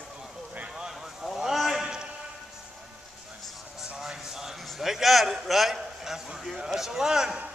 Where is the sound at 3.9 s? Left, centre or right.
Centre.